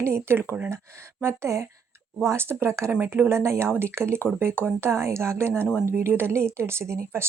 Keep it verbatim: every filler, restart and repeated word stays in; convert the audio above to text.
ತಿಳ್ಕೊಳ್ಳೋಣ. ಮತ್ತು ವಾಸ್ತು ಪ್ರಕಾರ ಮೆಟ್ಲುಗಳನ್ನು ಯಾವ ದಿಕ್ಕಲ್ಲಿ ಕೊಡಬೇಕು ಅಂತ ಈಗಾಗಲೇ ನಾನು ಒಂದು ವಿಡಿಯೋದಲ್ಲಿ ತಿಳಿಸಿದ್ದೀನಿ. ಫಸ್ಟ್.